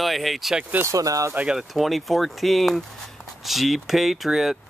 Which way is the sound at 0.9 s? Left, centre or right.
Right.